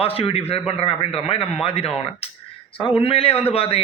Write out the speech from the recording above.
Positivity spread பண்ணுறவன் அப்படின்ற மாதிரி நம்ம மாற்றிட்டோம் அவனை. ஸோ உண்மையிலேயே வந்து பார்த்தீங்க.